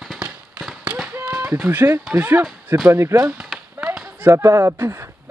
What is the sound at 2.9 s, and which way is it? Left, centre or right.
Speech, right.